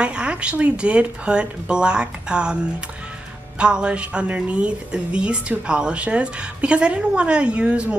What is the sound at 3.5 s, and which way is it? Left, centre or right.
A woman's voice, centre.